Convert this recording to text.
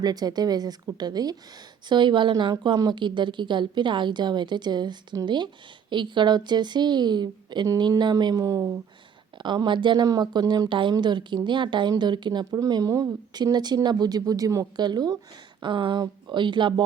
Tablets అయితే వేసేసుకుంటుంది. So ఇవాళ నాకు అమ్మకి ఇద్దరికి కలిపి రాగి జావ అయితే చేస్తుంది. ఇక్కడ వచ్చేసి నిన్న మేము మధ్యాహ్నం మాకు కొంచెం టైం దొరికింది. ఆ టైం దొరికినప్పుడు మేము చిన్న చిన్న బుజ్జి బుజ్జి మొక్కలు ఇట్లా.